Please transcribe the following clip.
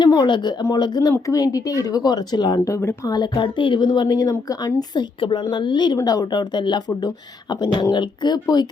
മുളക് നമുക്ക് വേണ്ടിയിട്ട് എരിവ് കുറച്ചുള്ളതാണ് കേട്ടോ. ഇവിടെ പാലക്കാടത്തെ എരിവ് എന്ന് പറഞ്ഞു കഴിഞ്ഞാൽ നമുക്ക് അൺസഹിക്കബിളാണ്. നല്ല എരിവുണ്ടാവും കേട്ടോ അവിടുത്തെ എല്ലാ ഫുഡും. അപ്പം ഞങ്ങൾക്ക് പോയി.